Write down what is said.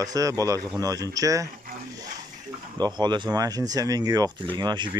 Bolasi xunojincha. Xudo xohlasa, mana shunisi ham menga yoqdi, lekin mana shu.